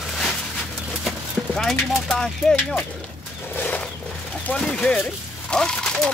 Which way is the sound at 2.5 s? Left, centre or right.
Centre.